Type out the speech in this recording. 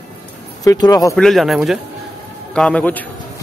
फिर थोड़ा हॉस्पिटल जाना है मुझे, काम है कुछ।